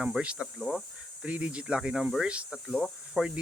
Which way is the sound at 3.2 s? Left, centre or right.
Centre.